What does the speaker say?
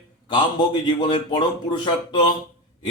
কামভোগী জীবনের পরম পুরুষার্থ।